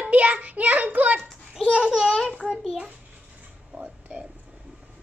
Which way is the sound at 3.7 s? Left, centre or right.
Right.